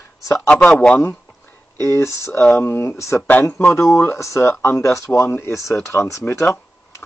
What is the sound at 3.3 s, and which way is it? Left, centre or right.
Speech, left.